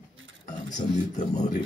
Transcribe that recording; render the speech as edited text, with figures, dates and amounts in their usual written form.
நான் சந்தித்த மதுரை.